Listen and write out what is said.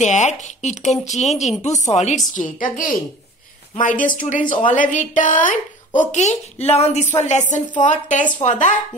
That it can change into solid state again. My dear students, all have written. Okay, learn this one lesson for test for the